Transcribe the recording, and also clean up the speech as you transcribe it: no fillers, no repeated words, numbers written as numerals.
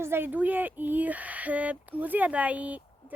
Znajduje i go zjada i.